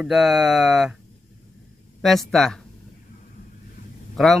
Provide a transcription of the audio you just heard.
The Pesta. Crown.